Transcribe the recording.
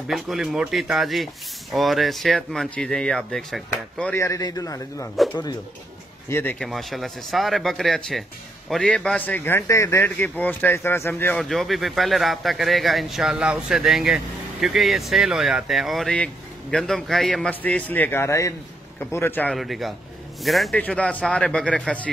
बिल्कुल ही मोटी ताज़ी और सेहतमंद चीज़ें ये आप देख सकते हैं। टोरी यारी नहीं दुलाने दुलाने टोरी हो। ये देखें माशाल्लाह से सारे बकरे अच्छे। और ये बस एक घंटे डेढ़ की पोस्ट है इस तरह समझे। और जो भी पहले राब्ता करेगा इंशाल्लाह उसे देंगे, क्योंकि ये सेल हो जाते हैं। और ये गंदम खाई है मस्ती इसलिए कह रहा है, ये कपूर चावल का गारंटी शुदा सारे बकरे खस्सी।